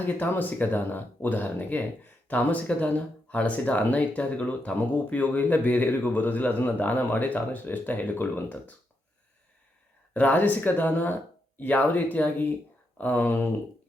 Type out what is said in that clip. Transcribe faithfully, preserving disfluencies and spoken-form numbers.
ಹಾಗೆ ತಾಮಸಿಕ ದಾನ, ಉದಾಹರಣೆಗೆ ತಾಮಸಿಕ ದಾನ ಹಳಸಿದ ಅನ್ನ ಇತ್ಯಾದಿಗಳು ತಮಗೂ ಉಪಯೋಗ ಇಲ್ಲ, ಬೇರೆಯವರಿಗೂ ಬರೋದಿಲ್ಲ, ಅದನ್ನು ದಾನ ಮಾಡಿ ತಾನು ಶ್ರೇಷ್ಠ ಹೇಳಿಕೊಳ್ಳುವಂಥದ್ದು. ರಾಜಸಿಕ ದಾನ ಯಾವ ರೀತಿಯಾಗಿ.